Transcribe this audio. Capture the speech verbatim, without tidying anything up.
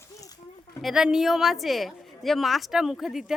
এটা নিয়ম আছে যে মাছটা মুখে দিতে।